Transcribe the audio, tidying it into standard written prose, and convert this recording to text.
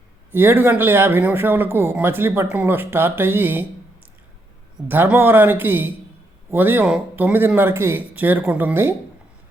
7:50 మచిలీపట్నంలో స్టార్ట్ అయ్యి ధర్మవరానికి ఉదయం 9:30కి చేరుకుంటుంది.